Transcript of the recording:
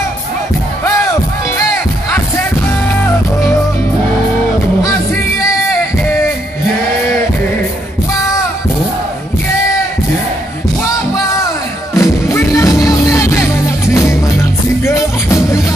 Oh, hey, I said, oh, I said, yeah, yeah, whoa, yeah, whoa, whoa. We love you, baby. Girl.